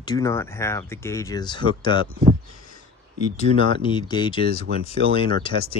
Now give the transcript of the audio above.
Do not have the gauges hooked up. You do not need gauges when filling or testing.